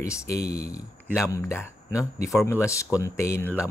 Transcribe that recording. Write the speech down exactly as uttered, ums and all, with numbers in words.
Is a lambda, no? The formulas contain lambda.